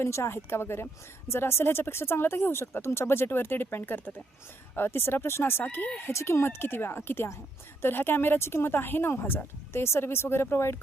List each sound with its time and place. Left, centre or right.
0.0 s speech: left